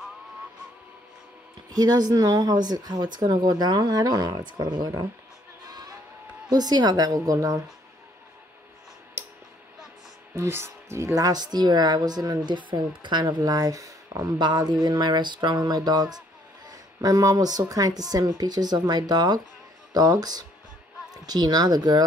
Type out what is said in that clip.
He doesn't know how it's gonna go down. I don't know how it's gonna go down. We'll see how that will go down. Last year, I was in a different kind of life on Bali in my restaurant with my dogs. My mom was so kind to send me pictures of my dogs. Gina, the girl.